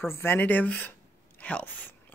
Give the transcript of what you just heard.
Preventative health.